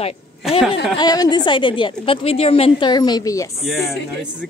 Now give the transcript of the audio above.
I haven't decided yet, but with your mentor, maybe yes. Yeah, no, this is a